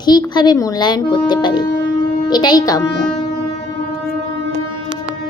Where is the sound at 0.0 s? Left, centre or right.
Centre.